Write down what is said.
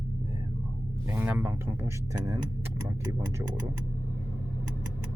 네, 뭐 냉난방 통풍 시트는 뭐 기본적으로.